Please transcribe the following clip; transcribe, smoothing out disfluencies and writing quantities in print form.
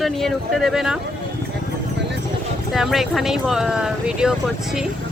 নিয়ে ঢুকতে দেবে না, তাই আমরা এখানেই ভিডিও করছি।